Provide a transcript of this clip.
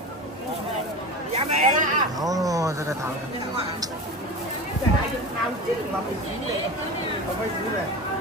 哦，这个汤。